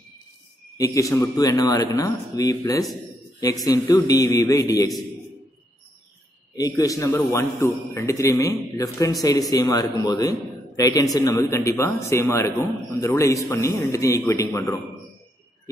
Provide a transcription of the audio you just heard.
Equation number 2 என்னவா இருக்குன்னா v plus x into dv by dx. Equation number 1, 2 ரெண்டுத்துலேயுமே left hand side சேமாக இருக்கும்போது right hand side நமக்கு கண்டிப்பாக சேமாக இருக்கும். அந்த ரூலை யூஸ் பண்ணி ரெண்டுத்தையும் ஈக்குவேட்டிங் பண்ணுறோம்.